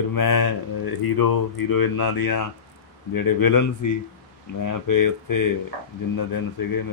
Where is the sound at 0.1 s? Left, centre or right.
Left.